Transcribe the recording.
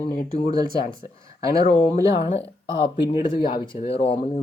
ഏറ്റവും കൂടുതൽ ചാൻസ്. അങ്ങനെ റോമിലാണ് പിന്നീട് ഇത് വ്യാപിച്ചത്. റോമിൽ.